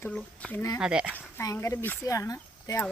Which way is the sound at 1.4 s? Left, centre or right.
Left.